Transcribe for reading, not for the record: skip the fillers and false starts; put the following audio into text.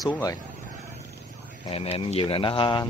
Xuống rồi. Nè, diều này nó.